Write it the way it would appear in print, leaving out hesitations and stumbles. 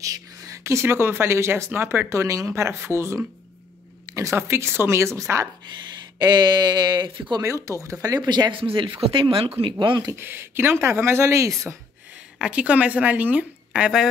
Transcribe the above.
Aqui em cima, como eu falei, o Jefferson não apertou nenhum parafuso. Ele só fixou mesmo, sabe? Ficou meio torto. Eu falei pro Jefferson, mas ele ficou teimando comigo ontem que não tava, mas olha isso. Aqui começa na linha, aí vai.